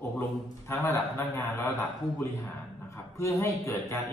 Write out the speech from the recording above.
อบรมทั้งระดับพนักงานและระดับผู้บริหารนะครับ เพื่อให้เกิดการ